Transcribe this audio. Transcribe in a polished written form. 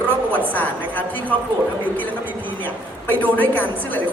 รอบประวัติศาสตร์นะครับที่ครอบครัวทั้งบิวกิ้นและก็พีพีเนี่ยไปดูด้วยกันซึ่งหลายๆ